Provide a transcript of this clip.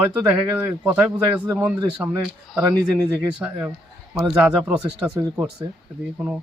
হয়তো দেখা গেছে, কথায় বোঝা গেছে যে মন্দিরের সামনে তারা নিজে নিজেকে মানে যা যা প্রচেষ্টা করছে, এদিকে কোনো।